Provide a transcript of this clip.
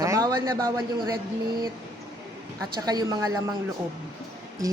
Bawal na bawal yung red meat at saka yung mga lamang loob.